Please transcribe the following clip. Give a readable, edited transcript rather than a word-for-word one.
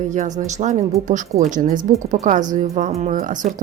Я знайшла, він був пошкоджений. Збоку показую вам асортимент.